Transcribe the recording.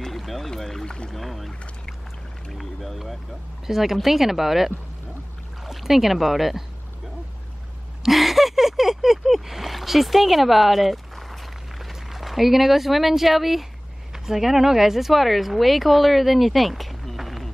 Get your belly wet, you keep going. You get your belly wet, go. She's like, I'm thinking about it. Go. Thinking about it. Go. She's thinking about it. Are you gonna go swimming, Shelby? She's like, I don't know, guys. This water is way colder than you think.